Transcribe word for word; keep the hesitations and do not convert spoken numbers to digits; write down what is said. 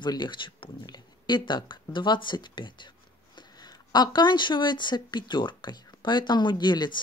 Вы легче поняли. Итак, двадцать пять. Оканчивается пятеркой, поэтому делится.